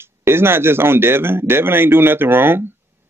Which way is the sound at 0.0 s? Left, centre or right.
Right.